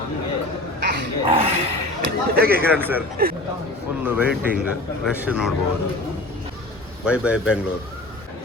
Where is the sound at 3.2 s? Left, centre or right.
Right.